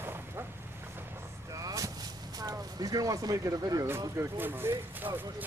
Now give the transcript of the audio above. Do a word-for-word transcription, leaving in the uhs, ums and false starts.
Huh? Stop. He's gonna want somebody to get a video. Who's got a camera?